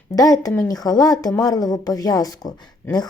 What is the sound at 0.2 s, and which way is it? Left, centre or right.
Speech, left.